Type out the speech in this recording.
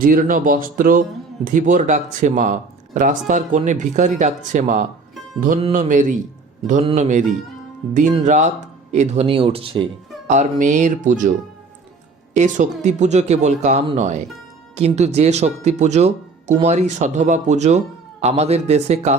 জীর্ণ বস্ত্র ধীবর ডাকছে মা, রাস্তার কোণে ভিখারি ডাকছে মা, ধন্য মেরি, ধন্য মেরি, দিন রাত এ ধ্বনি উঠছে। আর মেয়ের পুজো, এ শক্তি পুজো কেবল কাম নয়, কিন্তু যে শক্তি পুজো, কুমারী সধবা পুজো আমাদের দেশে।